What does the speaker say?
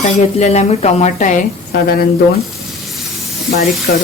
आता घेतलेला मी टोमॅटो आहे साधारण 2, बारीक करून.